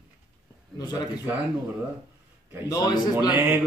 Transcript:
¿No será que Vaticano, ¿verdad? Que ahí sale No, ese es blanco. humo negro.